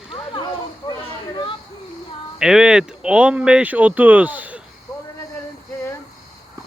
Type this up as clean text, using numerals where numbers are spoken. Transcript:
Evet, 15-30. Sol edelim şeyim.